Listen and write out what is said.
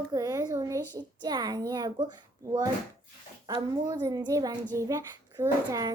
그의 손을 씻지 아니하고 아무든지 만지면 그 자는.